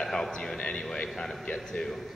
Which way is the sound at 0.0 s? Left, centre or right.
Centre.